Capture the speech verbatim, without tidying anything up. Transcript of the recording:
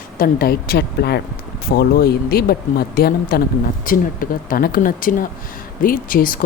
తను diet chart ప్లా follow అయ్యింది. బట్ మధ్యాహ్నం తనకు నచ్చినట్టుగా తనకు నచ్చినవి చేసుకో.